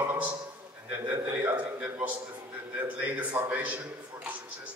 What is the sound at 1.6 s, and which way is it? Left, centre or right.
A man's voice, centre.